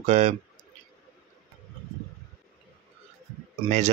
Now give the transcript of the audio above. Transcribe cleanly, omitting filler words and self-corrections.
है। मेजर।